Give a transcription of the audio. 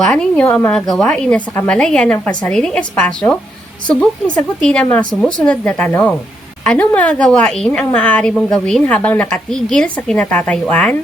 Ninyo ang mga gawain na sa kamalayan ng pansariling espasyo, subuking sagutin ang mga sumusunod na tanong. Anong mga gawain ang maaari mong gawin habang nakatigil sa kinatatayuan?